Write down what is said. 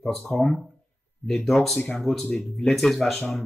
Com. The docs, you can go to the latest version.